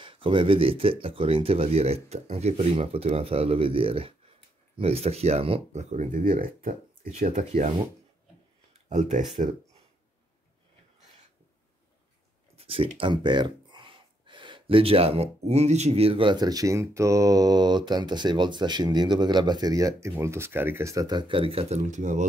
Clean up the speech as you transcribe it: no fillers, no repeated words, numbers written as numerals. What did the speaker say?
Come vedete la corrente va diretta, anche prima potevamo farlo vedere. Noi stacchiamo la corrente diretta e ci attacchiamo al tester. Sì, ampere. Leggiamo 11,386 volt, sta scendendo perché la batteria è molto scarica, è stata caricata l'ultima volta.